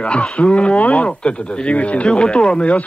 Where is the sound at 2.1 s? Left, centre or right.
Centre.